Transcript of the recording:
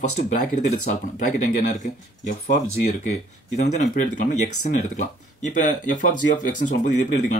First bracket எடுத்து solve பண்ணணும். Bracket எங்க என்ன இருக்கு? F of G இருக்கு. இதை வந்து நம்ம எப்படி எடுத்துக்கலாம்னா எக்ஸ்ன்னு எடுத்துக்கலாம். இப்போ F of G of எக்ஸ்னு சொல்லும்போது இது எப்படி எடுத்துக்கலாம்?